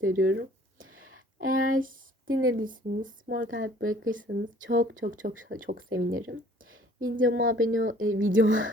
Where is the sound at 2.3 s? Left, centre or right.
Right.